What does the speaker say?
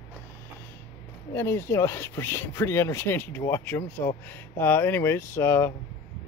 And he's, you know, it's pretty entertaining to watch him. So, anyways,